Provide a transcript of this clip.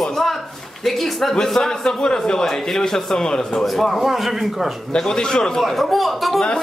Склад якихось Вы сами с собой разговариваете или вы сейчас со мной разговариваете? Ну вам же він каже. Так вот еще раз. Тому